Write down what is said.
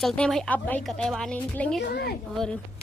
चलते हैं भाई, अब भाई कतई बाहर नहीं निकलेंगे। और।